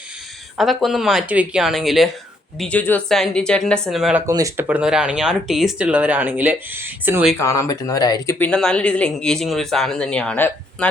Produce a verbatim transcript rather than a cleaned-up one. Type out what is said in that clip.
അതൊക്കെ ഒന്ന് മാറ്റി വെക്കുകയാണെങ്കിൽ ഡിജോ ജോസ് ആൻറ്റി ചേട്ടന്റെ സിനിമകളൊക്കെ ഒന്ന് ഇഷ്ടപ്പെടുന്നവരാണെങ്കിൽ, ആ ഒരു ടേസ്റ്റ് ഉള്ളവരാണെങ്കിൽ സിനിമ പോയി കാണാൻ പറ്റുന്നവരായിരിക്കും. പിന്നെ നല്ല രീതിയിൽ എൻഗേജിങ് ഉള്ളൊരു സാധനം തന്നെയാണ്.